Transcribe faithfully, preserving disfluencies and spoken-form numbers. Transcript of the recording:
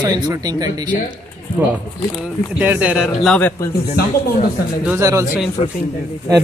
In fruiting condition. So there, there are love apples. Some amount of sunlight. Those are also in fruiting condition.